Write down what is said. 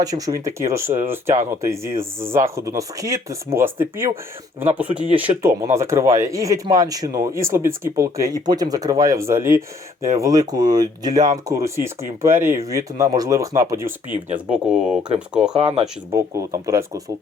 Бачимо, що він такий розтягнутий з заходу на схід, смуга степів. Вона, по суті, є щитом. Вона закриває і Гетьманщину, і Слобідські полки, і потім закриває взагалі велику ділянку Російської імперії від можливих нападів з півдня, з боку кримського хана чи з боку там турецького султана.